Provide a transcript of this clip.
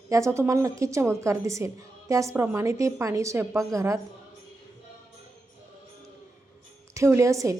याचा तुम्हाला नक्कीच चमत्कार दिसेल. त्याचप्रमाणे ते पाणी स्वयंपाकघरात ठेवले असेल.